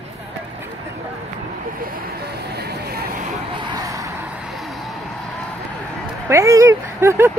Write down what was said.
Wave!